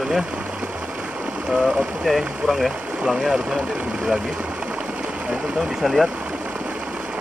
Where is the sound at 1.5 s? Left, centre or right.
Right.